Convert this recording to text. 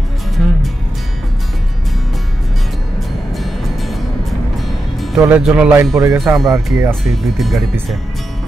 টোলের জন্য লাইন পড়ে গেছে, আমরা আর কি আছি 2-3 গাড়ি পিছে।